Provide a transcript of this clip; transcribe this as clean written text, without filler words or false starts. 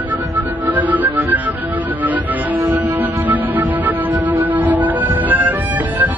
(no speech)